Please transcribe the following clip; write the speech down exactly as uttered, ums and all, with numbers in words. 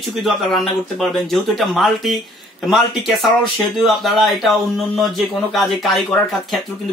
কিন্তু আপনারা রান্না করতে পারবেন। যেহেতু এটা multi multi casserole, সেহেতু আপনারা এটা অন্য অন্য যে কোনো কাজে কারি করার ক্ষেত্রে কিন্তু।